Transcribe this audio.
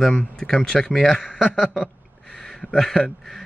Them to come check me out. That